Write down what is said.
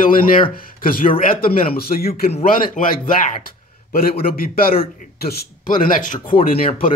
In there because you're at the minimum, so you can run it like that, but it would be better to put an extra quart in there and put